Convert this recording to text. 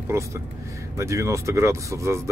Просто на 90 градусов за